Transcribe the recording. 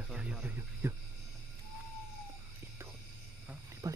Yo, yo, yo, yo, yo. Itu. Hah? Di balik.